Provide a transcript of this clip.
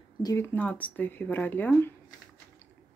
19 февраля.